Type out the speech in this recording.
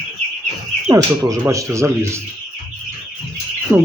Ну, ось теж, бачите, заліз. Ну,